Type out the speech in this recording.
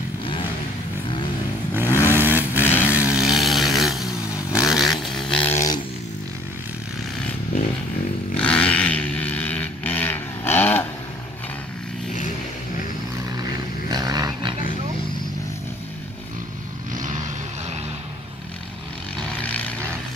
(no speech)